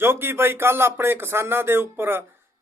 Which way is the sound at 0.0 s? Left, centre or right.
Right.